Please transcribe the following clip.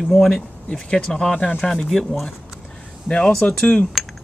You want it, if you're catching a hard time trying to get one. Now also too,